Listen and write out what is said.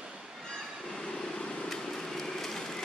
(no speech)